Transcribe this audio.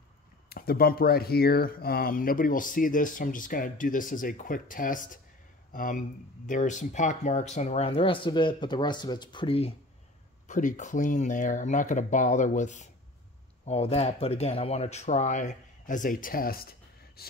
The bumperette here, nobody will see this, so I'm just going to do this as a quick test. There are some pock marks on around the rest of it, but the rest of it's pretty clean there. I'm not going to bother with all that, but again, I want to try as a test.